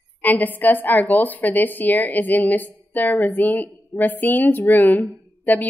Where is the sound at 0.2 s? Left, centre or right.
Left.